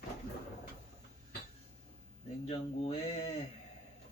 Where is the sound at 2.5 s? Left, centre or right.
Left.